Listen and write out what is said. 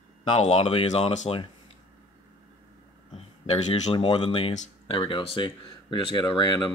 Not a lot of these, honestly. There's usually more than these. There we go. See, we just get a random.